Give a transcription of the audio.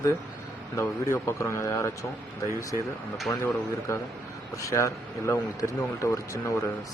இந்த வீடியோ பார்க்குறவங்க யாராச்சும் தயவு செய்து அந்த குழந்தையோட உயிருக்காக ஒரு ஷேர் இல்லை உங்களுக்கு தெரிஞ்சவங்கள்ட்ட ஒரு சின்ன ஒரு.